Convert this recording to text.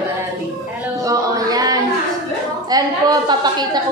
Hello. Oo, yan. Ayan po, papakita ko.